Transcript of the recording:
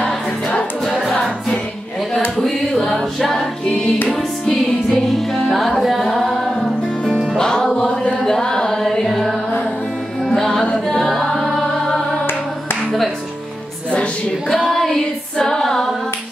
Это было в жаркий июльский день, когда болота горят, когда... Давай, Ксюша. Зажигается.